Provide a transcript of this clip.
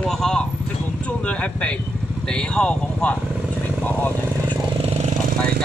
我好，这讲做呢一白第一好方法就是学学呢小错。大。